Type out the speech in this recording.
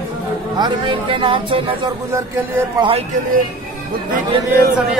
हरवीर के नाम से नजर गुजर के लिए, पढ़ाई के लिए, बुद्धि के लिए, शरीर।